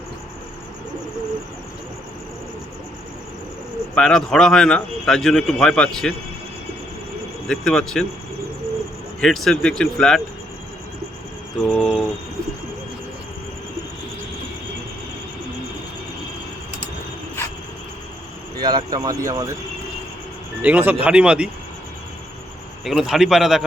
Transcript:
পায়রা ধরা হয় না, তার জন্য একটু ভয় পাচ্ছে। দেখতে পাচ্ছেন হেডসেপ দেখছেন ফ্ল্যাট। তো এই আর একটা মাদি আমাদের। এগুলো সব ধাড়ি মাদি, এগুলো ধাড়ি পায়রা দেখা।